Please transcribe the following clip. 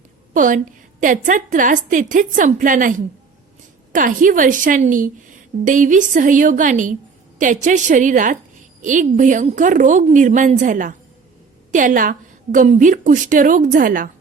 पण त्याचा त्रास तेथेच संपला नाही. काही वर्षांनी दैवी सहयोगाने त्याच्या शरीरात एक भयंकर रोग निर्माण झाला. त्याला गंभीर कुष्ठरोग झाला.